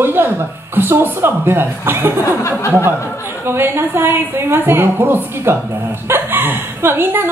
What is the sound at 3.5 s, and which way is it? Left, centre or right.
A woman's voice, right.